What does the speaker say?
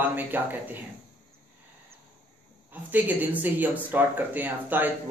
में क्या कहते हैं। हफ्ते के दिन से ही हम स्टार्ट करते हैं। हफ्ता।